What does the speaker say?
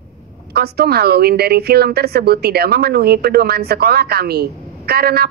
Kostum Halloween dari film tersebut tidak memenuhi pedoman sekolah kami, karena